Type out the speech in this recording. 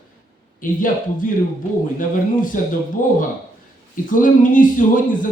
І я повірив Богу і навернувся до Бога. І коли мені сьогодні